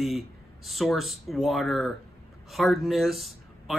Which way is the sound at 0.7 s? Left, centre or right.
Centre.